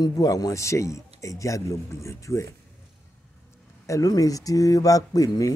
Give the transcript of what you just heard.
Ń gbọ́ àwọn iṣẹ́ yìí, ẹ jẹ́ á lọ gbìyànjú ẹ̀. Ẹlòmíì tí ó bá pè mí.